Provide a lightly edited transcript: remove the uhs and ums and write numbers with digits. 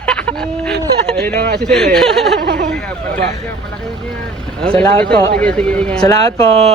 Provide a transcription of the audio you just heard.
Ayun na nga si sir eh. Salamat po. Sige, sige, ingat. Salamat po.